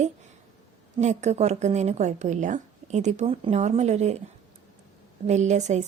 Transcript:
Neck കുറക്കുന്നതിന് കുഴപ്പമില്ല. ഇതിപ്പം normal ഒരു വലിയ സൈസ്.